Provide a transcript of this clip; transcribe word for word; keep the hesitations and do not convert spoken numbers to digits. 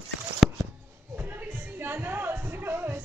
Yeah, I know, I was gonna go.